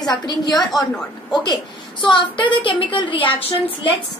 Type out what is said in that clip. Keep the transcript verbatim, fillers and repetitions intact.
Occurring here or not. Okay, so after the chemical reactions, let's